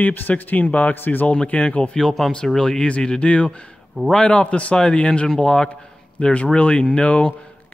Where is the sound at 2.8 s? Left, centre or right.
Left.